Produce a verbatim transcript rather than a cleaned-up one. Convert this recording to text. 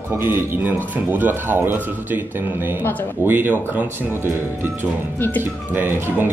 거기 있는 학생 모두가 다 어려웠을 소재이기 때문에 맞아요. 오히려 그런 친구들이 좀 이득. 기, 네, 기본.